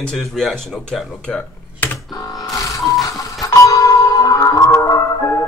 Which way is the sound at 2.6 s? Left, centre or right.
Left.